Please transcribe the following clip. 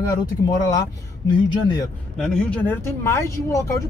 Garota que mora lá no Rio de Janeiro, né? No Rio de Janeiro tem mais de um local de